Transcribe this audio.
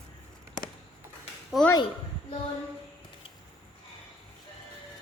โอ้ย หล่น